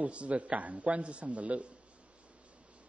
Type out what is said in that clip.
质的感官之上的乐。